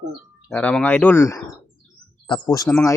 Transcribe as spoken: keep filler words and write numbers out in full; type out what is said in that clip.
Tara mga idol. Tapos na mga.